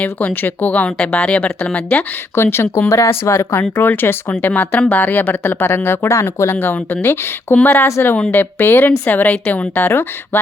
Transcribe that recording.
కొంచెం ఎక్కువగా ఉంటాయి భార్యాభర్తల మధ్య. కొంచెం కుంభరాశి వారు కంట్రోల్ చేసుకుంటే మాత్రం భార్యాభర్తల పరంగా కూడా అనుకూలంగా ఉంటుంది. కుంభరాశిలో ఉండే పేరెంట్స్ ఎవరైతే ఉంటారో.